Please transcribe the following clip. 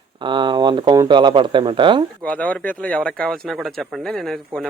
100 count అలా పడతాయన్నమాట. గోదావరి పీతలు ఎవరికి కావాల్సినా కూడా చెప్పండి, నేనైతే ఫోన్.